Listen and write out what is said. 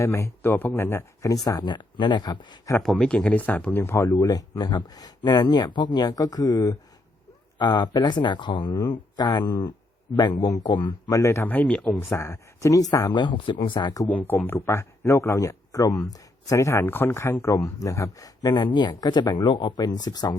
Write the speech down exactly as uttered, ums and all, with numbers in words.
ได้ไหมตัวพวกนั้นน่ะคณิตศาสตร์น่ะนั่นแหละครับขนาดผมไม่เก่งคณิตศาสตร์ผมยังพอรู้เลยนะครับดังนั้นเนี่ยพวกเนี้ยก็คือ เอ่อเป็นลักษณะของการ แบ่งวงกลม มันเลยทำให้มีองศา ทีนี้ สามร้อยหกสิบ องศาคือวงกลมถูกปะโลกเราเนี่ยกลมสันนิษฐานค่อนข้างกลมนะครับ ดังนั้นเนี่ยก็จะแบ่งโลกออกเป็น สิบสอง